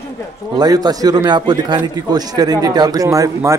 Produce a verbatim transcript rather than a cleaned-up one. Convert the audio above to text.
Live तस्वीरों में आपको दिखाने की कोशिश करेंगे क्या कुछ मार।